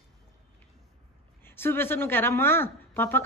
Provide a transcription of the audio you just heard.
सुबह से नु कह रहा माँ पापा।